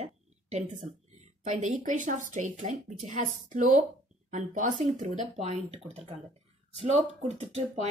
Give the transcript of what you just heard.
10th sum. Find the equation of straight line which has slope and passing through the point கொடுத்துருக்காங்க. Slope கொடுத்துட்டு.